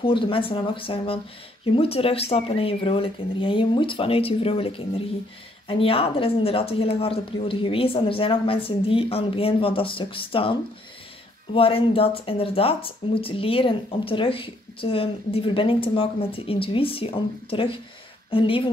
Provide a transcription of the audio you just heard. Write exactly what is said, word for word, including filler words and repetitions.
Hoor de mensen dan nog zeggen van, je moet terugstappen in je vrouwelijke energie. En je moet vanuit je vrouwelijke energie. En ja, er is inderdaad een hele harde periode geweest. En er zijn nog mensen die aan het begin van dat stuk staan, waarin dat inderdaad moet leren om terug te, die verbinding te maken met de intuïtie, om terug hun leven.